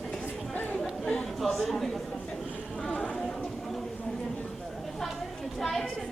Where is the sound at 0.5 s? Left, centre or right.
Left.